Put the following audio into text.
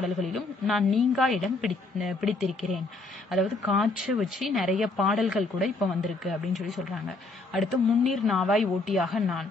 பாடல்களிலும் நான் நீங்கா இடம் பிடித்திருக்கிறேன். அதாவது காற்று வச்சு நிறைய பாடல்கள் கூட இப்போ வந்திருக்கு அப்படின்னு சொல்லி சொல்றாங்க. அடுத்து முன்னீர் நாவாய் ஓட்டியாக நான்.